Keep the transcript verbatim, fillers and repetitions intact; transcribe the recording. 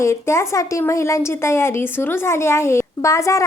त्यासाठी महिलांची तयारी सुरू झाली आहे. बाजारात.